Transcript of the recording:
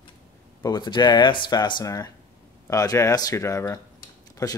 But with the JIS fastener, JIS screwdriver, push it.